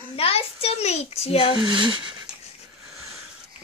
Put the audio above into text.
Nice to meet you.